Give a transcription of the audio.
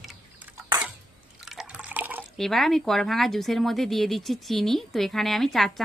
এবার আমি করভাঙা জুসের মধ্যে দিয়ে দিচ্ছি চিনি। তো এখানে আমি 4 চামচ।